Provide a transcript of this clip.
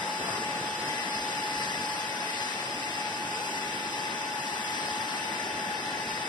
(no speech)